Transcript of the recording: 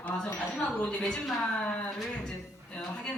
저 마지막으로 이제 맺은 말을 이제 하겠는데.